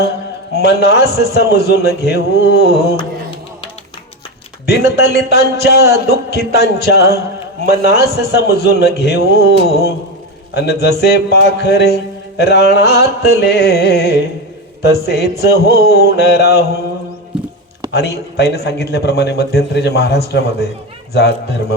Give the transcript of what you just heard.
मनास समजून घेऊ, दीनदलितांच्या दुःखितांच्या मनास समजून घेऊ, अन जसे पाखरे रानातले तसेच होऊन राहू. आणि ताईने सांगितल्याप्रमाणे मध्यंतरी जे महाराष्ट्रामध्ये जात, धर्म.